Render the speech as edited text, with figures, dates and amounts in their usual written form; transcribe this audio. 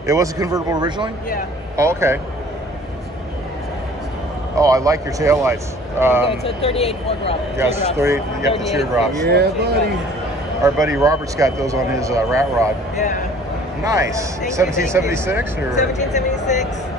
It was a convertible originally? Yeah. Oh, okay. Oh, I like your taillights. Yeah, it's a 38 teardrop. Yes, 38. You got the teardrops. Yeah, buddy. Our buddy Robert's got those on his rat rod. Yeah. Nice. Thank you, 1776 or? 1776.